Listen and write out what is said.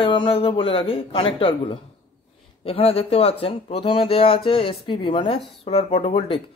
এবার আপনাদের বলে রাখি কানেক্টরগুলো এখানে দেখতে পাচ্ছেন, প্রথমে দেওয়া আছে এসপিভি মানে সোলার ফটোভোল্টিক।